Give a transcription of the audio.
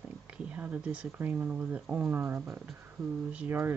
I think he had a disagreement with the owner about whose yard.